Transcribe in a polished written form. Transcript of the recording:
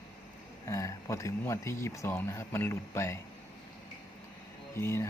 พอถึงงวดที่22นะครับ มันหลุดไป ทีนี้นะ